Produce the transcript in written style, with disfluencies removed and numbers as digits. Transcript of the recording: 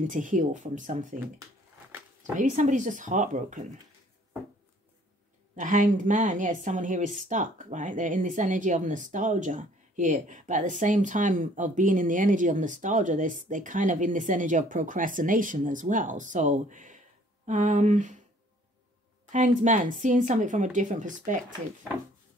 To heal from something. So maybe somebody's just heartbroken. The Hanged Man, yes, someone here is stuck, right? They're in this energy of nostalgia here, but at the same time of being in the energy of nostalgia, they're kind of in this energy of procrastination as well. So, Hanged Man, seeing something from a different perspective.